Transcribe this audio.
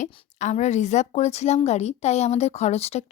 আমরা রিজার্ভ করেছিলাম গাড়ি, তাই আমাদের খরচটা একটু।